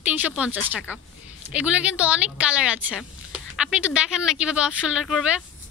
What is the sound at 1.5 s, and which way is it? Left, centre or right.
Speech, centre.